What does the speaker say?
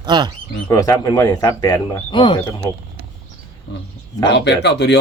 ก็สามเป็นบ่นี่ 38 บ่ 38 36 บ่เอา 89 ตัวเดียว